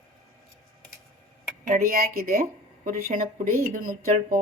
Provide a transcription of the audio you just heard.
ರೆಡಿಯಾಗಿದೆ ಅರಿಶಿಣ ಪುಡಿ. ಇದು ನುಚ್ಚಳು.